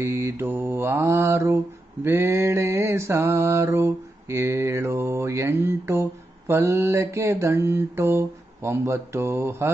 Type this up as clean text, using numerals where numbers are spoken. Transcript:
5 6 ಬೇಳೆ ಸಾರು, 7 8 ಪಲ್ಯಕ್ಕೆ ದಂಟು, 9.